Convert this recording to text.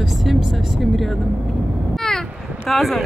Совсем-совсем рядом. Да, Зай?